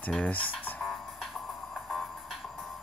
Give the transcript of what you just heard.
Test.